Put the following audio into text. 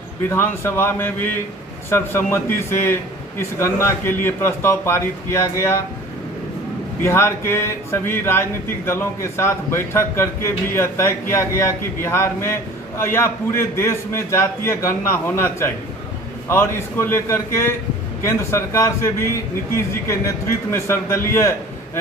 विधानसभा में भी सर्वसम्मति से इस गणना के लिए प्रस्ताव पारित किया गया। बिहार के सभी राजनीतिक दलों के साथ बैठक करके भी यह तय किया गया कि बिहार में या पूरे देश में जातीय गणना होना चाहिए और इसको लेकर के केंद्र सरकार से भी नीतीश जी के नेतृत्व में सर्वदलीय।